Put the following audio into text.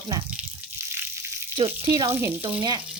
น่ะ จุดที่เราเห็นตรงเนี้ย